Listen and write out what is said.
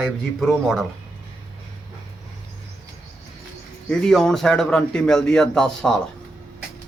5G Pro model. ایہدی آن site warranty ملدی آ 10 سال۔